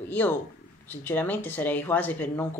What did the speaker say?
Io sinceramente sarei quasi per non